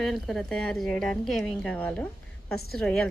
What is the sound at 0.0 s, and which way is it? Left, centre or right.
A woman's voice, centre.